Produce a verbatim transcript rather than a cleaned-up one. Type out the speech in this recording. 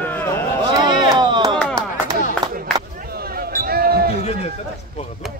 아.